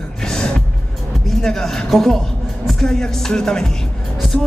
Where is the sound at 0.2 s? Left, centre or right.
Centre.